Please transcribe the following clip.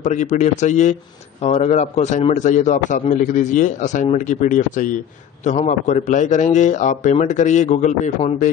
की पीडीएफ चाहिए, और अगर आपको असाइनमेंट चाहिए तो आप साथ में लिख दीजिए असाइनमेंट की पीडीएफ चाहिए, तो हम आपको रिप्लाई करेंगे। आप पेमेंट करिए गूगल पे, फ़ोन पे।